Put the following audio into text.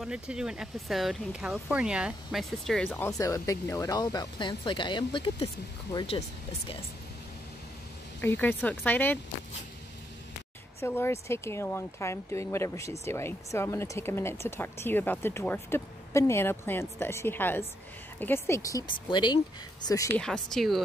Wanted to do an episode in California. My sister is also a big know-it-all about plants like I am. Look at this gorgeous hibiscus. Are you guys so excited? So Laura's taking a long time doing whatever she's doing. So I'm going to take a minute to talk to you about the dwarfed banana plants that she has. I guess they keep splitting, so she has to